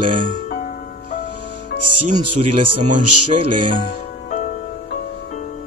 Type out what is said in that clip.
Simțurile să mă înșele.